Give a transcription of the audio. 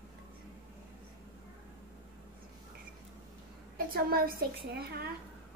It's almost 6.5.